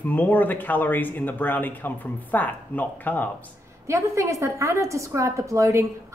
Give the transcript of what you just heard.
More of the calories in the brownie come from fat, not carbs. The other thing is that Anna described the bloating.